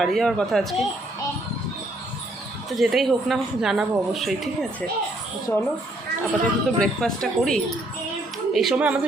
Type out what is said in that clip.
বাড়ি যাওয়ার কথা আজকে। তো যেটাই হোক না হোক জানাবো অবশ্যই, ঠিক আছে? তো চলো আপাতত তো ব্রেকফাস্টটা করি। এই সময় আমাদের।